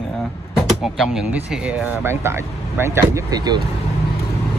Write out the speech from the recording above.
Một trong những cái xe bán tải bán chạy nhất thị trường.